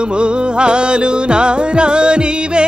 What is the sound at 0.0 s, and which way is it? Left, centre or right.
Music, right.